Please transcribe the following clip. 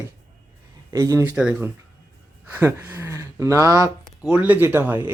এই জিনিসটা দেখুন, না করলে যেটা হয়।